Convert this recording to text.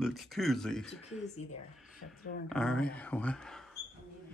The jacuzzi. Jacuzzi there. Shut the door and All right. What?